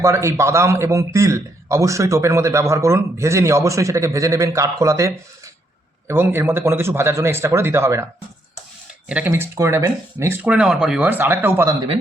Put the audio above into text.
একবার এই বাদাম এবং তিল অবশ্যই টোপের মধ্যে ব্যবহার করুন, ভেজে নিয়ে অবশ্যই সেটাকে ভেজে নেবেন কাঠখোলাতে, এবং এর মধ্যে কোনো কিছু ভাজার জন্য এক্সট্রা করে দিতে হবে না। এটাকে মিক্সড করে নেবেন। মিক্সড করে নেওয়ার পর ভিউয়ার্স আরেকটা উপাদান দেবেন।